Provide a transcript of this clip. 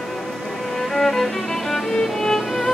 (no speech)